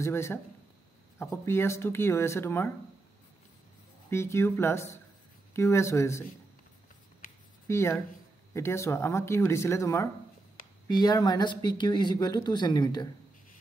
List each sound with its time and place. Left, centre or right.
0.0 s speech: centre
4.1 s speech: centre
7.6 s speech: centre